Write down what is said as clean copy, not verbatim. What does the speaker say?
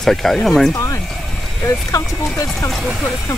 It's okay. I mean, It's fine. If it's comfortable, bed's comfortable, toilet's comfortable.